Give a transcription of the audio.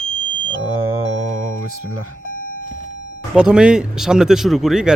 ও বিসমিল্লাহ। প্রথমেই সামনেতে শুরু করি।